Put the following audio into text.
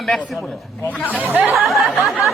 Maxi পরে।